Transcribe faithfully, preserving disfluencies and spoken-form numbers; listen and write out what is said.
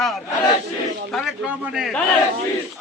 তারেক রহমানের।